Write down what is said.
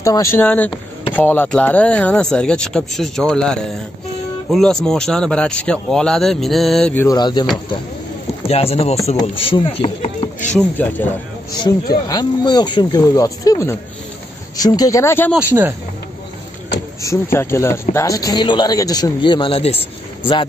Mashinani holatlari, ana sizlarga chiqib tushish joylari. Xullas, mashinani братишка oladi, minib yuraveradi demoqda. Gazini bosib bo'ldi. Шумка. Шумка akalar. Шумка. Hamma yoq шумка bo'lib yotibdi buni. Шумка ekan aka mashina. Шумка akalar. Даже крыло larigacha шумка, молодец.